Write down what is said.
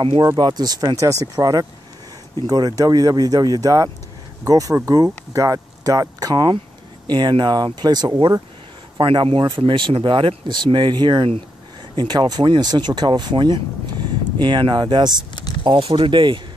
More about this fantastic product, you can go to www.gophergoo.com and place an order. Find out more information about it. It's made here in California, in Central California. And that's all for today.